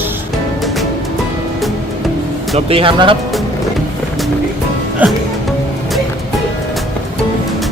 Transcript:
โจมตีแฮมนะครับ